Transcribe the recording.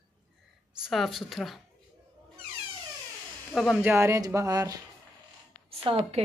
साफ सुथरा। तो अब हम जा रहे हैं बाहर सांप के।